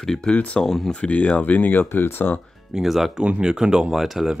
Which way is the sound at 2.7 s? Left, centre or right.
Centre.